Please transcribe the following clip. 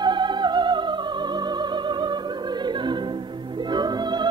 (no speech)